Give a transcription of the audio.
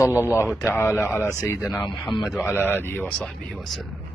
صلى الله تعالى على سيدنا محمد وعلى آله وصحبه وسلم.